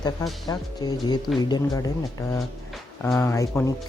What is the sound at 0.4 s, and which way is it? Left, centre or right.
Speech, centre.